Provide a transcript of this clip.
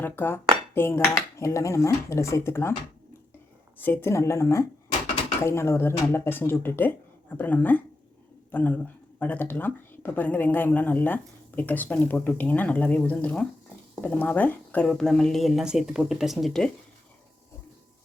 சுரக்காய், தேங்காய் எல்லாமே நம்ம இதில் சேர்த்துக்கலாம். சேர்த்து நல்லா நம்ம கைனால் ஒரு தடவை நல்லா பிசைஞ்சு விட்டுட்டு அப்புறம் நம்ம பண்ணலாம், வடை தட்டலாம். இப்போ பாருங்கள், வெங்காயம்லாம் நல்லா இப்படி க்ரஷ் பண்ணி போட்டு விட்டிங்கன்னா நல்லாவே உதிர்ந்துடும். இப்போ இந்த மாவை கருவேப்பிலை, மல்லி எல்லாம் சேர்த்து போட்டு பிசைஞ்சிட்டு.